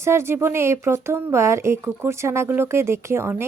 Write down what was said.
জীবনে এই প্রথমবার এই কুকুর ছানাগুলোকে দেখে অনেক।